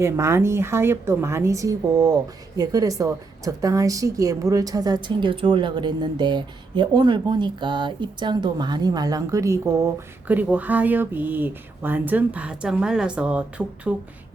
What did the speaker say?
많이 하엽도 많이 지고, 그래서 적당한 시기에 물을 찾아 챙겨 주려고 그랬는데, 오늘 보니까 잎장도 많이 말랑거리고 그리고 하엽이 완전 바짝 말라서 툭툭.